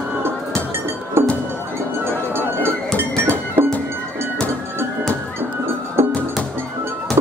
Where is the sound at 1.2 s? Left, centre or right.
Right.